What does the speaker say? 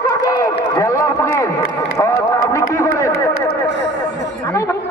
জেল্লা ফকির। ও, আপনি কি করেন? আমি।